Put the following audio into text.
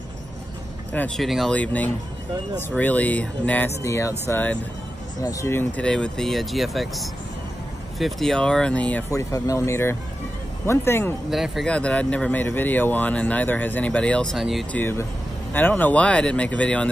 They're not shooting all evening. It's really nasty outside. They're not shooting today with the GFX 50R and the 45mm. One thing that I forgot that I'd never made a video on, and neither has anybody else on YouTube. I don't know why I didn't make a video on